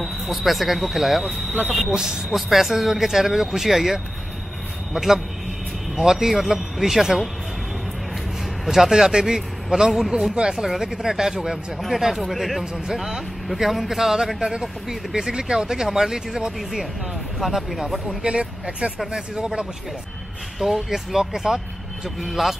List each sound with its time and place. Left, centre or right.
0.0 s speech: centre
8.6 s speech: centre
17.4 s speech: centre
18.2 s speech: right
20.6 s speech: centre